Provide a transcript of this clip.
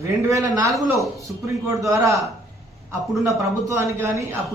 2004లో supreme court ద్వారా అప్పుడున్న ప్రభుత్వానికి కానీ.